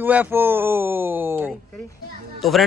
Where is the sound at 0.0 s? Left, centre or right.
Centre.